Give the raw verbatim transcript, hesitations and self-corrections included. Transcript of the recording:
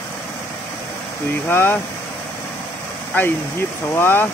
Tui kha a in hip chho a.